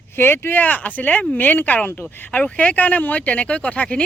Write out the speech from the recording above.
সেইটোৱে আছিলে মেইন কাৰণটো। আৰু সেইকাৰণে মই তেনেকৈ কথাখিনি।